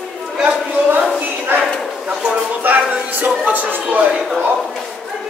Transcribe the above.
Копье Лонгина, которым удар нанесен под шестое ребро.